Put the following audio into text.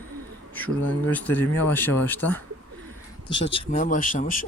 Şuradan göstereyim, yavaş yavaş da dışa çıkmaya başlamış.